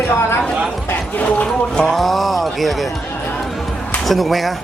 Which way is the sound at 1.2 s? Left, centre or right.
Left.